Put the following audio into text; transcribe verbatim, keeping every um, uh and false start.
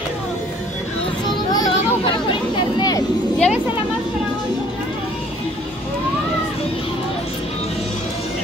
No, lo vamos a buscar por internet. Llévese la máscara hoy.